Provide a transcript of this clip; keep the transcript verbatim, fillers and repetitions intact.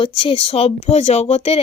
হচ্ছে সভ্য জগতের।